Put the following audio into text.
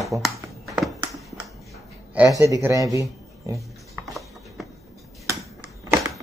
ऐसे दिख रहे हैं अभी।